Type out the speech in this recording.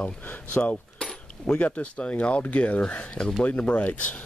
So we got this thing all together and we're bleeding the brakes.